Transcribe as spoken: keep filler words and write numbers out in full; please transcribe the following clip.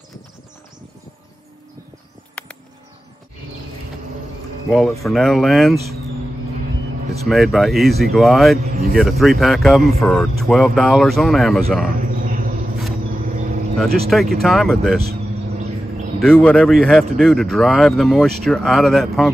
Wallet Fresnel lens. It's made by Easy Glide. You get a three pack of them for twelve dollars on Amazon. Now just take your time with this. Do whatever you have to do to drive the moisture out of that pumpkin.